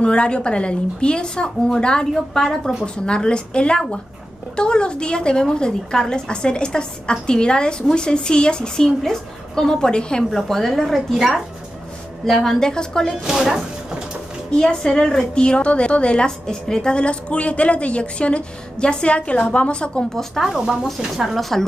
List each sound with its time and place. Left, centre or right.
0.0 s a woman's voice: centre
10.3 s a woman's voice: centre
11.1 s speech: centre
12.3 s a woman's voice: centre
12.5 s a woman's voice: centre
13.3 s speech: centre
14.5 s a woman's voice: centre
20.1 s a woman's voice: centre
20.4 s a woman's voice: centre